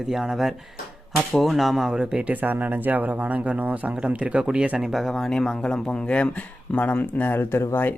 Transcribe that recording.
ஆனவர். அப்போது நாம் அவரை போயிட்டு சரணடைஞ்சு அவரை வணங்கணும். சங்கடம் தீர்க்கக்கூடிய சனி பகவானே மங்களம் பொங்க மனம் அருள் தருவாய்.